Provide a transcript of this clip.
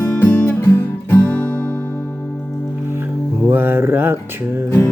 ว่ารักเธอ